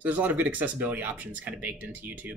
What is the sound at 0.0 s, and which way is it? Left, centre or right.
Speech, right.